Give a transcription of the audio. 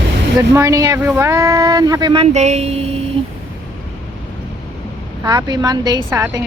Good morning, everyone! Happy Monday! Happy Monday sa ating